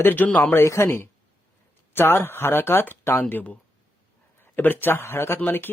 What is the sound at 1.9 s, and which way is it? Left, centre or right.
Speech, left.